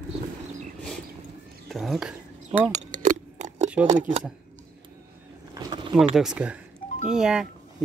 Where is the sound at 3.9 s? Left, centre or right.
Right.